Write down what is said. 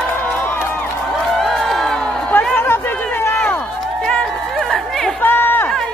오빠 사람 해주세요. 오빠!